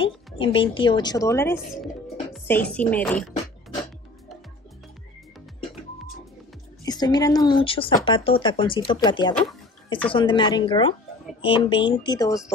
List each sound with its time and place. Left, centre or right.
0.0 s speech: centre
6.8 s speech: centre